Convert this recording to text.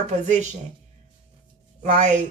Position. Like,